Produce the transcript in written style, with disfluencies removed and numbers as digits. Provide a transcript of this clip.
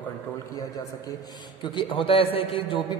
Control किया जा सके। क्योंकि होता ऐसा है कि जो भी